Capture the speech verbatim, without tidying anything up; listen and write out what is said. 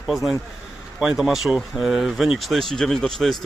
Poznań. Panie Tomaszu, wynik czterdzieści dziewięć do czterdziestu.